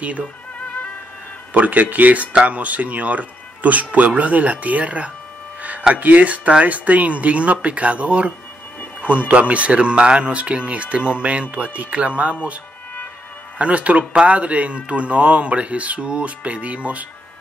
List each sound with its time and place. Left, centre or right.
1.5 s speech: right
5.6 s a sound: right
5.9 s speech: right
9.3 s speech: right
13.6 s speech: right